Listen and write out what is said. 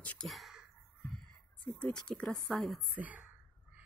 Цветочки красавицы.